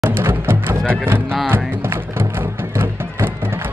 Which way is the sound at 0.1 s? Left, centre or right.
Right.